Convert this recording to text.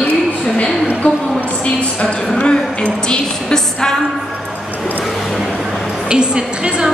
Une femelle, een koppel moet steeds uit reu en teef bestaan. Et c'est très.